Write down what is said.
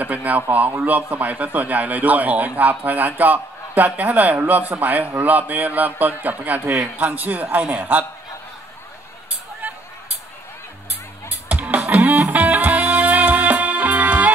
จะเป็นแนวของร่วมสมัยซะส่วนใหญ่เลยด้วยนะครับเพราะฉะนั้นก็จัดกันให้เลยร่วมสมัยรอบนี้เริ่มต้นกับผลงานเพลง พังชื่อไอ้แหน่ครับ